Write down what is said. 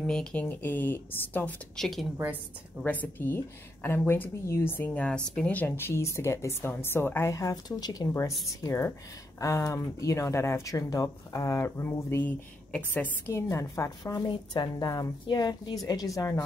Making a stuffed chicken breast recipe, and I'm going to be using spinach and cheese to get this done. So I have two chicken breasts here, you know, that I've trimmed up, removed the excess skin and fat from it, and yeah, these edges are not.